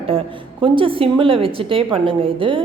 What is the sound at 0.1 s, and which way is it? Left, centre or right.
Speech, right.